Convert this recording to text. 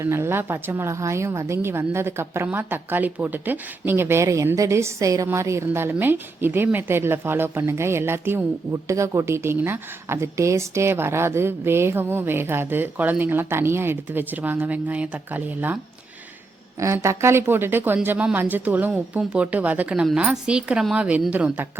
நல்லா பச்சை மிளகாயும் வதங்கி வந்ததுக்கப்புறமா தக்காளி போட்டுட்டு நீங்கள் வேறு எந்த டிஷ் செய்கிற மாதிரி இருந்தாலுமே இதே மெத்தடில் ஃபாலோ பண்ணுங்கள். எல்லாத்தையும் ஒட்டுக்கா கொட்டிட்டிங்கன்னா அது டேஸ்ட்டே வராது, வேகவும் வேகாது. குழந்தைங்கள்லாம் தனியாக எடுத்து வச்சுருவாங்க வெங்காயம் தக்காளி எல்லாம். தக்காளி போட்டுட்டு கொஞ்சமாக மஞ்சத்தூளும் உப்பும் போட்டு வதக்கினோம்னா சீக்கிரமாக வெந்துடும் தக்காளி.